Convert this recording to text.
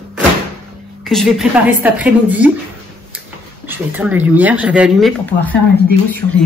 Que je vais préparer cet après-midi. Je vais éteindre la lumière. J'avais allumé pour pouvoir faire une vidéo sur les